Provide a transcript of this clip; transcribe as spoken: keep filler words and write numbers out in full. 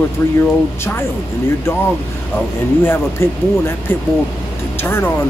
Or three-year-old child, and your dog, uh, and you have a pit bull, and that pit bull turn on.